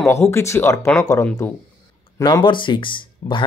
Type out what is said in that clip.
ମହୁ କିଛି ଅର୍ପଣ କରନ୍ତୁ। ନମ୍ବର 6।